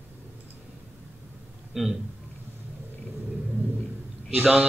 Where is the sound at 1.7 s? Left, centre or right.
Centre.